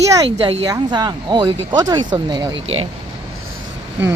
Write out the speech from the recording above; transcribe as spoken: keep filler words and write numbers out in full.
이제 이게 항상 어 여기 꺼져 있었네요, 이게. 음.